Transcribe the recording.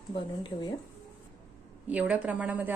बनवून ठेवूया. एवढ्या प्रमाणामध्ये.